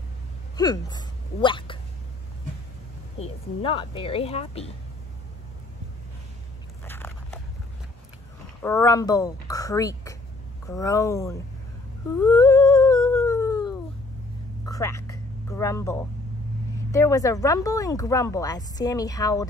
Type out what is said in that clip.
Humph, whack. He is not very happy. Rumble, creak, groan, ooh, crack, grumble. There was a rumble and grumble as Sammy howled.